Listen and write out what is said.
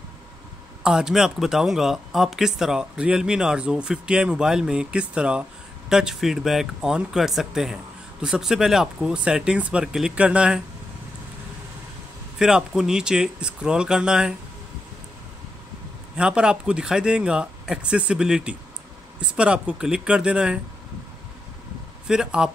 आज मैं आपको बताऊंगा आप किस तरह Realme Narzo 50i mobile में किस तरह touch feedback on कर सकते हैं। तो सबसे पहले आपको सेटिंग्स पर क्लिक करना है, फिर आपको नीचे स्क्रॉल करना है। यहाँ पर आपको दिखाई देगा एक्सेसिबिलिटी, इस पर आपको क्लिक कर देना है। फिर आप